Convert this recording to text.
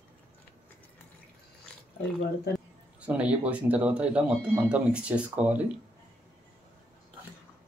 So నెయ్యి పోసిన తర్వాత ఇలా మొత్తం అంతా మిక్స్ చేసుకోవాలి.